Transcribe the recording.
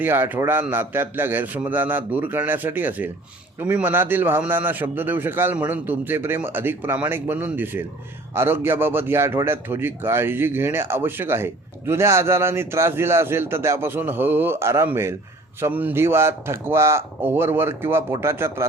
हा आठवडा नात्यातल्या गैरसमजांना दूर करण्यासाठी असेल. तुम्ही मनातील भावनांना शब्द देऊ शकाल, म्हणून तुमचे प्रेम अधिक प्रामाणिक बनून दिसेल. आरोग्याबाबत या आठवड्यात थोडी काळजी घेणे आवश्यक आहे. जुन्या आजारांनी त्रास दिला असेल तर त्यापासून हळूहळू आराम मिळेल. संधिवात, थकवा, ओव्हरवर्क किंवा पोटाच्या त्रास.